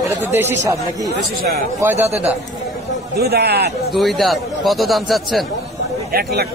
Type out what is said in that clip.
এটা তো দেশি সার নাকি? দেশি সার। কয় দাঁত এটা? দুই দাঁত। দুই দাঁত। কত দাম চাচ্ছেন? 1 লাখ।